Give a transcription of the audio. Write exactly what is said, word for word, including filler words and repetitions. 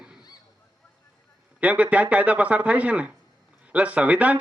કેમ કે ત્યાં જ કાયદા પસાર થાય છે ને. એટલે સંવિધાન.